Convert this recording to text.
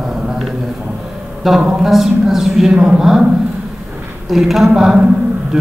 la dernière fois. Donc, en principe, un sujet normal est capable.